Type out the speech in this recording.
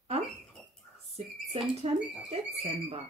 Am 17. Dezember.